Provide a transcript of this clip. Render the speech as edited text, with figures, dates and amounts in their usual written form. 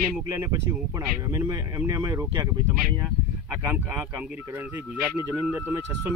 મોકલ્યા ને પછી હું પણ આવ્યો. એમને અમે રોક્યા કે ભાઈ, તમારે અહીંયા આ કામગીરી કરવાની નથી. ગુજરાતની જમીન અંદર તમે 600